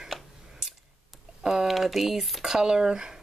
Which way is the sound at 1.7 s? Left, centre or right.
Centre.